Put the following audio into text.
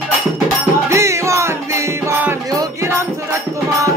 We want, we want Yogi Ram Surat Kumar.